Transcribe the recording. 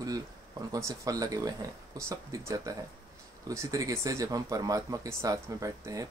फूल, कौन कौन से फल लगे हुए हैं, वो सब दिख जाता है। तो इसी तरीके से जब हम परमात्मा के साथ में बैठते हैं,